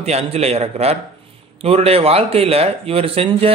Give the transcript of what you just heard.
5 இறக்குறார். இவருடைய வாழ்க்கையில் இவர் செஞ்ச